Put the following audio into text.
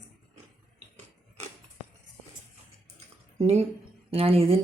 ഇനി ഞാൻ ഇതിന്റെ.